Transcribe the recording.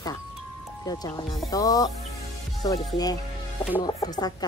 た。ぴょうちゃんはなんと、そうですね、このトサカ。